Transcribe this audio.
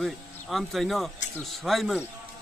Amchaino chwng swlaimung.